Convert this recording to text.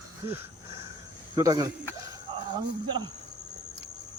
ഇങ്ങോട്ട്.